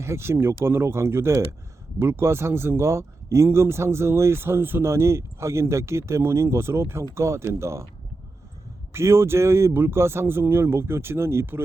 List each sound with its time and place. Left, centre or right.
0.0 s speech: right
8.9 s speech: right